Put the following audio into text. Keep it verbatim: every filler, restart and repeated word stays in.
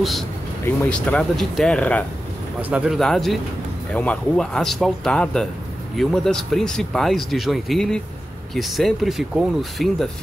Em uma estrada de terra, mas na verdade é uma rua asfaltada e uma das principais de Joinville, que sempre ficou no fim da